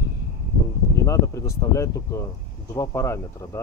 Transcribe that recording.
Не надо предоставлять только два параметра, да.